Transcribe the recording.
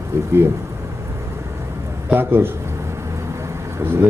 Які також з